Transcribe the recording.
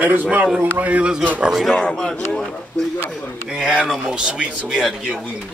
Hey, this is my room right here. Let's go. Already know how we do it. They ain't had no more sweets, so we had to get what we can.